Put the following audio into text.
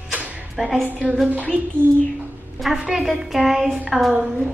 But I still look pretty. After that, guys,